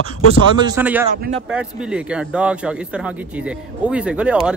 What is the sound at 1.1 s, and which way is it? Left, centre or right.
Speech, right.